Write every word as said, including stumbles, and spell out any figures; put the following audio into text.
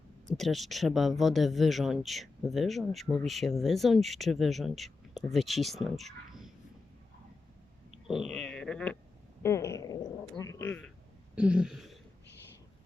I teraz trzeba wodę wyrząć. Wyrząć? Mówi się wyząć czy wyrząć? Wycisnąć.